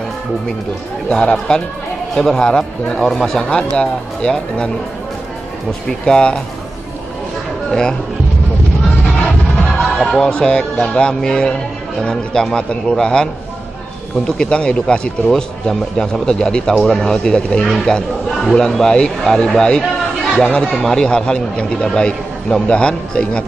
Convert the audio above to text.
Booming tuh. Kita harapkan, saya berharap dengan ormas yang ada, ya, dengan Muspika, ya, Kapolsek dan Ramil, dengan kecamatan kelurahan, untuk kita ngedukasi terus, jangan sampai terjadi tawuran hal yang tidak kita inginkan. Bulan baik, hari baik, jangan dicemari hal-hal yang tidak baik. Mudah-mudahan saya ingat.